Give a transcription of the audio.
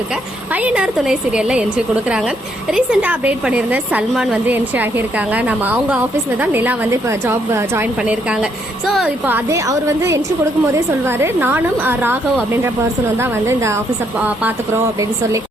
ஐயனார் துணை சீரியல்ல என்ட்ரி கொடுக்குறாங்க. ரீசெண்டாக அப்டேட் பண்ணியிருந்த சல்மான் வந்து என்ட்ரி ஆகியிருக்காங்க. நம்ம அவங்க ஆஃபீஸில் தான் நிலா வந்து இப்போ ஜாப் ஜாயின் பண்ணியிருக்காங்க. ஸோ இப்போ அதே அவர் வந்து என்ட்ரி கொடுக்கும் போதே சொல்வார், நானும் ராகவ் அப்படின்ற பர்சனும் தான் வந்து இந்த ஆஃபீஸை பார்த்துக்கிறோம் அப்படின்னு சொல்லி.